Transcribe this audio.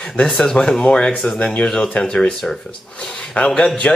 This is when more exes than usual tend to resurface. I've got